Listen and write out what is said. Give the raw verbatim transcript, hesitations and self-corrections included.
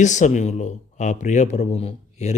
ఈ సమయంలో ఆ ప్రియ ప్రభును.